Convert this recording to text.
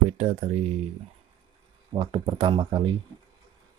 beda dari waktu pertama kali.